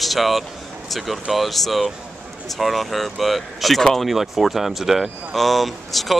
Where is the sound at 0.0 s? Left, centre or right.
Centre.